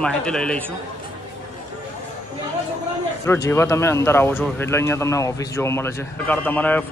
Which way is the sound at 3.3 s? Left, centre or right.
Centre.